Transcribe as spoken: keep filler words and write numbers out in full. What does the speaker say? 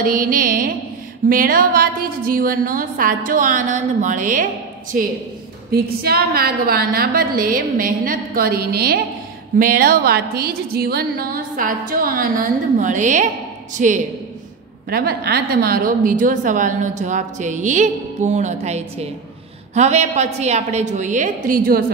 કરીને મેળવવાથી જ જીવનનો સાચો આનંદ મળે છે. ભિક્ષા માગવાના બદલે મહેનત કરીને મેળવવાથી જ જીવનનો સાચો આનંદ મળે છે. બરાબર? આ તમારો બીજો સવાલનો જવાબ છે એ પૂર્ણ થાય છે. હવે પછી આપણે જોઈએ ત્રીજો.